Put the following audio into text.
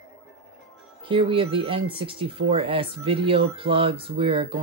Here we have the N64S video plugs. We are going